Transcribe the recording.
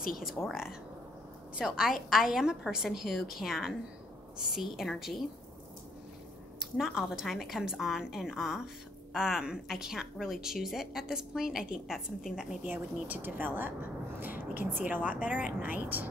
See his aura. So I am a person who can see energy. Not all the time. It comes on and off. I can't really choose it at this point. I think that's something that maybe I would need to develop. I can see it a lot better at night.